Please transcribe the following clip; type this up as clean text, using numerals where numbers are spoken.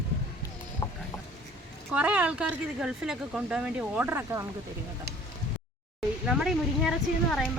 കുറേ ആൾക്കാർക്ക് ഇത് ഗൾഫിലൊക്കെ കൊണ്ടുപോകാൻ വേണ്ടി ഓർഡറൊക്കെ നമുക്ക് തരും കേട്ടോ. നമ്മുടെ ഈ മുരിങ്ങയിറച്ചി എന്ന് പറയുമ്പോൾ.